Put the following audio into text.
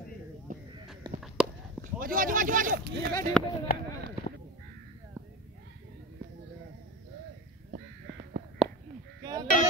आजो, आजो, आजो, आजो।